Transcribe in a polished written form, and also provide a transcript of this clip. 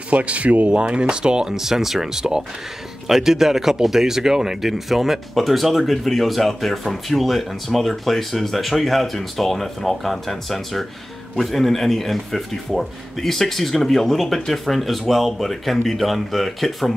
Flex fuel line install and sensor install. I did that a couple days ago and I didn't film it, but there's other good videos out there from Fuelit and some other places that show you how to install an ethanol content sensor within an NEN54. The E60 is going to be a little bit different as well, but it can be done. The kit from